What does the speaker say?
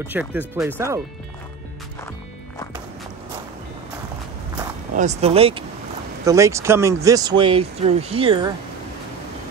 Check this place out. It's the lake. The lake's coming this way through here.